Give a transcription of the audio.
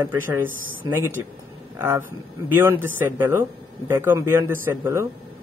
Pressure is negative beyond this set value, vacuum beyond this set value.